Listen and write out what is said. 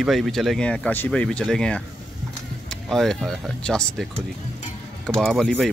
भाई भी चले गए हैं, काशी भाई भी चले गए हैं। आए हाय हाय, चस देखो जी, कबाब अली भाई।